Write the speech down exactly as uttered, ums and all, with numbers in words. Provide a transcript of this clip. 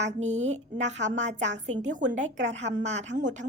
จากนี้นะคะมาจากสิ่งที่คุณได้กระทำมาทั้งหมดทั้ง